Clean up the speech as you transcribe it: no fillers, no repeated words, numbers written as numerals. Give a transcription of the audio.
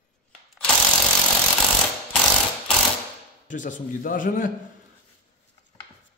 Acestea sunt ghidajele.